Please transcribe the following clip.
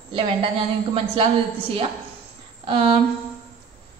അല്ല വേണ്ട, ഞാൻ നിങ്ങൾക്ക് മനസ്സിലാവുന്ന വിധത്തിൽ ചെയ്യാം.